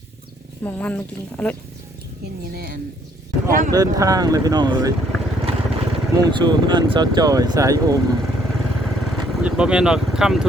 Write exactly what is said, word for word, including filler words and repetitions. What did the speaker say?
หมองมันมากินเอาเลย กินอยู่ในอัน ออกเดินทางเลยพี่น้องเอ้ย มุ่งสู่เฮือนสาวจอยสายอม บ่แม่นว่าค่ำ